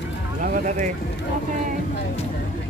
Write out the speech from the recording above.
Salamat, ate. Okay.